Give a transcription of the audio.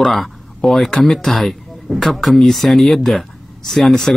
Ah oo ay ka mid tahay kabka miisaaniyadda si aan isaga.